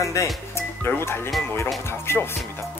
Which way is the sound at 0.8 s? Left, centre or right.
Left.